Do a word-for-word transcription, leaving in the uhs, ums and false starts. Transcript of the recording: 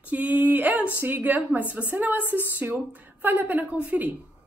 que é antiga, mas se você não assistiu, vale a pena conferir.